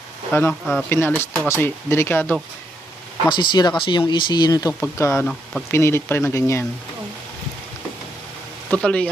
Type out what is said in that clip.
Pinalis to kasi delikado. Masisira kasi yung ECU nito pagka pag pinilit pa rin na ganyan. Totally.